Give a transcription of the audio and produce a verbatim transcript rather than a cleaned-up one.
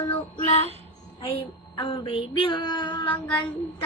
Na ay ang baby maganda.